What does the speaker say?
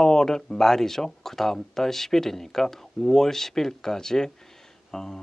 4월 말이죠. 그 다음 달 10일이니까 5월 10일까지.